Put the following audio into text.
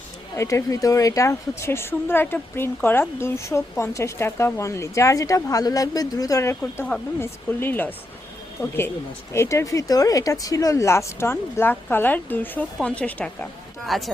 এটার ভিতর এটা হচ্ছে সুন্দর একটা প্রিন্ট করা, 250 টাকা অনলি। যার যেটা ভালো লাগবে দ্রুত অর্ডার করতে হবে, মিস করলেই লস। ওকে, এটার ভিতর এটা ছিল last on, black colour, 250 টাকা। আচ্ছা।